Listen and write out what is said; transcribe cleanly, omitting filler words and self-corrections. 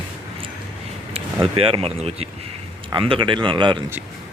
அது பேர் மறந்து போச்சு. அந்த கடையில் நல்லா இருந்துச்சு.